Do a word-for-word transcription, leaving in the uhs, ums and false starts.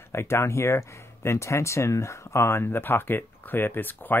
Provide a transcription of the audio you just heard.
Like down here, the tension on the pocket clip is quite